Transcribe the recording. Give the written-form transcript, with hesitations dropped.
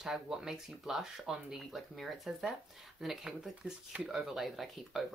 What makes you blush on the like mirror, it says there. And then it came with like this cute overlay that I keep over.